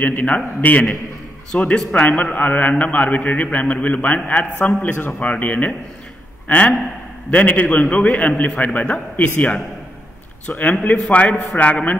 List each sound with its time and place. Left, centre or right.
0.0 s a man's voice: left
10.6 s a man's voice: left